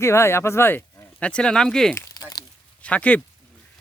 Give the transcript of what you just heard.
কি ভাই, আপাস ভাই, হ্যাঁ, ছেলের নাম কি? সাকিব।